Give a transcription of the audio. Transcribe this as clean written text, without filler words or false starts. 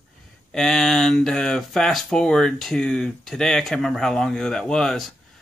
And fast forward to today, I can't remember how long ago that was.